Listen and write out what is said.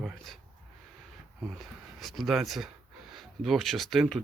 От. Складається з двох частин. Тут.